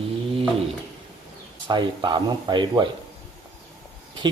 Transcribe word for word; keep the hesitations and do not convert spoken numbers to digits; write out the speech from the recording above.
ใส่ตามลงไปด้วย